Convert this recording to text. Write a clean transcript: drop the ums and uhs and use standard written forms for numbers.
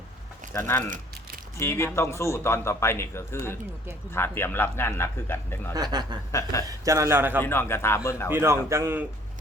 ฉะนั้นชีวิตต้องสู้ตอนต่อไปนี่ก็คือ ที่หนูแกะ ถ้าเตรียมรับงานหนักคือกันเล็กน้อย ฉะนั้นแล้วนะครับ พี่น้องก็ถามเบิ่งเอา พี่น้องจัง